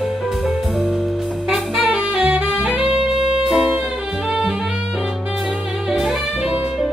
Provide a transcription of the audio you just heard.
(no speech)